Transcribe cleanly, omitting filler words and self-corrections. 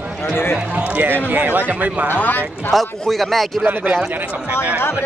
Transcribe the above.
แย่ว่าจะไม่มา เออกูคุยกับแม่กิฟแล้วไม่เป็นไรแล้ว อยากได้250,000